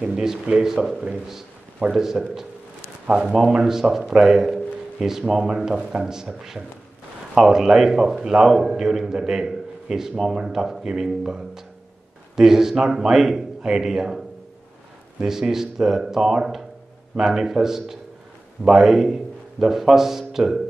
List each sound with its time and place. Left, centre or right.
0.0 s a man's voice: centre
2.0 s a man's voice: centre
15.2 s a man's voice: centre